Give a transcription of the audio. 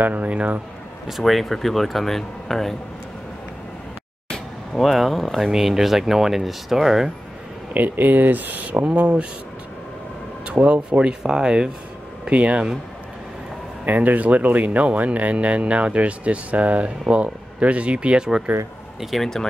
I don't really know. Just waiting for people to come in. All right. Well, I mean, there's like no one in the store. It is almost 12:45 p.m. and there's literally no one. And then now there's this, well, there's this UPS worker. He came into my